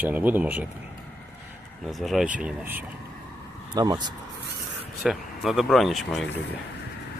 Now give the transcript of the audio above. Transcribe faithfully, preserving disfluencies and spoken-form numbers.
Не будемо жити, незважаючи ні на що. Да, Максик? Все, на добраніч, мої любі.